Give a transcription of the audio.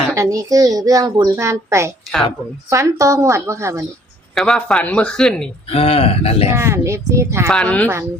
อันนี้คือเรื่องบุญผ่านไป ครับผม ฝันต่องวดบ่ค่ะบัดนี้ ก็ว่าฝันเมื่อคืนนี่ เออ นั่นแหละ นั่น FC ถาม ฝัน ความฝัน